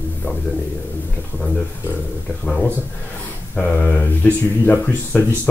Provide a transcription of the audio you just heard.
Vers les années 89-91. Je l'ai suivi là plus à distance.